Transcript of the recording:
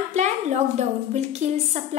Unplanned lockdown will kill supply.